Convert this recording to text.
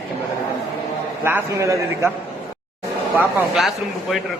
Class room ஏதாவது இருக்கா பார்ப்போம். கிளாஸ் ரூமுக்கு போயிட்டு இருக்கோம்.